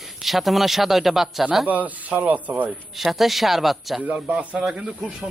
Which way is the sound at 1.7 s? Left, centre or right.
Right.